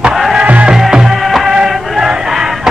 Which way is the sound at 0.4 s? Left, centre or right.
Right.